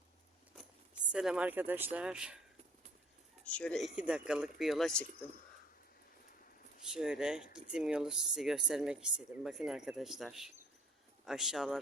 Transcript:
Selam arkadaşlar. Şöyle 2 dakikalık bir yola çıktım. Şöyle gittiğim yolu size göstermek istedim. Bakın arkadaşlar. Aşağılar.